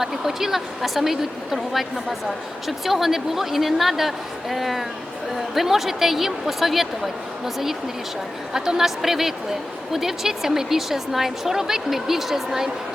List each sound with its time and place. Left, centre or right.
0.0 s a woman's voice: centre